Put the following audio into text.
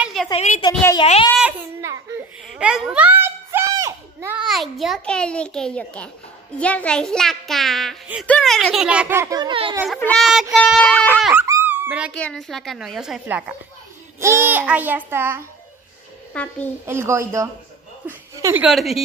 Yo soy Brittany y ella es... No. ¡Es Montse! No, yo que. Yo soy flaca. Tú no eres flaca, tú no eres flaca. ¿Verdad que ella no es flaca? No, yo soy flaca. Y allá está Papi. El goido. El gordito.